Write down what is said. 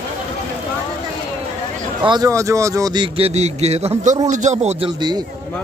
आ जाओ आ जाओ आ जाओ, दिख गए दिख गए, तो हम तो रुल जा बहुत जल्दी।